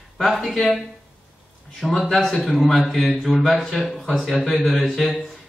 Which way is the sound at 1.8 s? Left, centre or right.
Centre.